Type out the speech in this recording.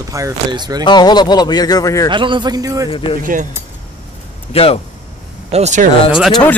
Pirate face, ready? Oh, hold up, hold up. We got to go over here. I don't know if I can do it. You can. Go. That was terrible. I told you.